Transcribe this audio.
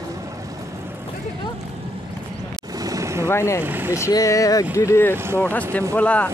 नुबाय नै बेसे गिदिर लटास टेम्पोला।